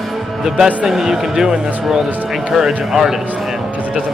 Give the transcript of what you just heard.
The best thing that you can do in this world is to encourage an artist, and because it doesn't